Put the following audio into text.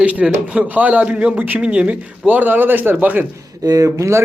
Değiştirelim. Hala bilmiyorum bu kimin yemi. Bu arada arkadaşlar bakın bunları.